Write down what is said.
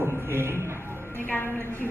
ข่มเหง ในการดำเนินชี